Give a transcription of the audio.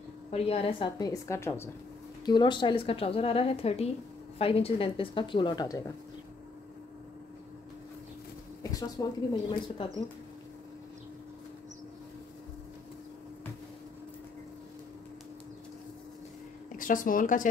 और ये आ रहा है साथ में इसका trouser, culotte style इसका ट्राउज़र आ रहा है। 35 इंचज़ लेंथ पे इसका क्यूलॉट आ जाएगा। एक्स्ट्रा स्मॉल की भी मेजरमेंट्स बताती हूँ। एक्स्ट्रा स्मॉल का चेस्ट।